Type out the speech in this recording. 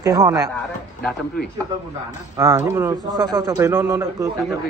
Cái hòn này ạ? Đá tâm thủy. À, nhưng mà sao cháu thấy nó lại cứ.